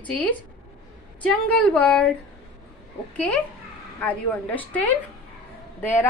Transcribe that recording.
Is jungle bird. Okay, are you understand? There